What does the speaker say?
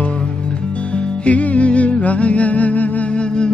Here I am.